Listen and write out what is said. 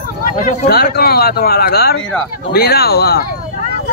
घर कहाँ हुआ तुम्हारा घर? बीरा हुआ।